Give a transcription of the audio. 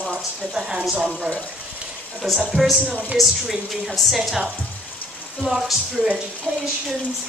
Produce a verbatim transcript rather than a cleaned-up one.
Arts with the hands-on work. Of course, our personal history, we have set up blocks through education,